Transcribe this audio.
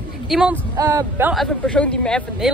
Iemand bel even een persoon die me even Nederlands.